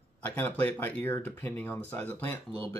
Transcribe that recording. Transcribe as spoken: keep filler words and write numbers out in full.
I kind of play it by ear depending on the size of the plant, a little bit.